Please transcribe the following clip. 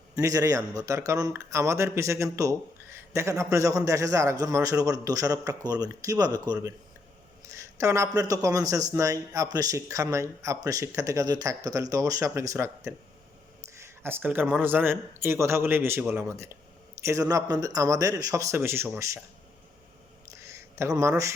নিজেরাই আনবো। তার কারণ আমাদের পিছে কিন্তু দেখেন, আপনি যখন দেশে যে আরেকজন মানুষের উপর দোষারোপটা করবেন, কিভাবে করবেন? তখন আপনার তো কমন সেন্স নাই, আপনার শিক্ষা নাই। আপনার শিক্ষা থেকে যদি থাকতো তাহলে তো অবশ্যই আপনি কিছু রাখতেন। আজকালকার মানুষ জানেন এই কথাগুলোই বেশি বলে আমাদের, এই জন্য আপনাদের আমাদের সবচেয়ে বেশি সমস্যা। তখন মানুষ।